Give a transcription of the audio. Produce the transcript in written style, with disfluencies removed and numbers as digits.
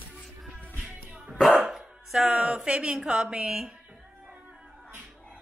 So Fabian called me.